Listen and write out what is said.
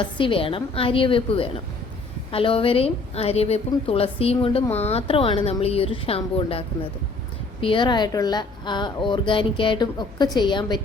തുളസി വേണം, ആര്യവേപ്പ് വേണം. അലോവേരയും ആര്യവേപ്പും തുളസിയും കൊണ്ട് മാത്രമാണ് നമ്മൾ ഈ ഒരു ഷാമ്പു ഉണ്ടാക്കുന്നത്. പ്യുവറായിട്ടുള്ള ഓർഗാനിക്കായിട്ടും ഒക്കെ ചെയ്യാൻ പറ്റിയ.